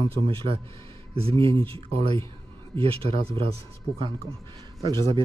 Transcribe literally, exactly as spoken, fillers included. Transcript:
Myślę zmienić olej jeszcze raz wraz z płukanką. Także zabieram.